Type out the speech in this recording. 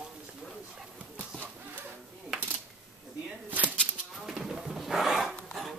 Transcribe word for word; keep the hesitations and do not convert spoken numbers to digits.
Longest winning streak in seventy-four games. At the end of the round,